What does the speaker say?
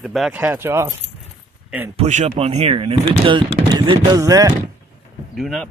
The back hatch off and push up on here. And if it does that, do not